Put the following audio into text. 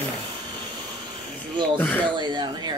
It's a little chilly down here.